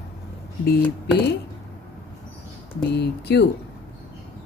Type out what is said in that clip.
DP BQ.